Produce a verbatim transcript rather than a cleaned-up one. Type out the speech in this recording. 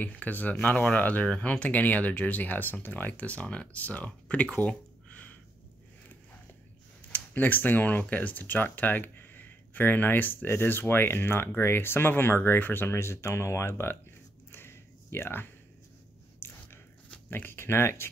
Because uh, not a lot of other, I don't think any other jersey has something like this on it, so pretty cool. Next thing I want to look at is the jock tag. Very nice. It is white and not gray. Some of them are gray for some reason, don't know why, but yeah. Nike Connect.